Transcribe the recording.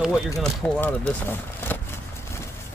What you're gonna pull out of this one.